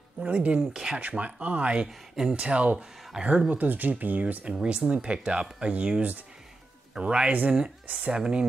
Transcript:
Really didn't catch my eye until I heard about those GPUs and recently picked up a used Ryzen 79.